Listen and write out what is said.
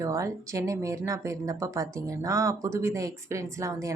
All. Chennai Marina போயிருந்தப்போ பார்த்தீங்கன்னா புதுவித எக்ஸ்பீரியன்ஸ்லாம் வந்து.